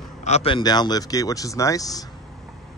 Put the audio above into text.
Up and down lift gate, which is nice.